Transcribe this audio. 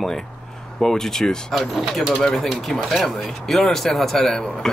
What would you choose? I would give up everything and keep my family. You don't understand how tight I am with my family.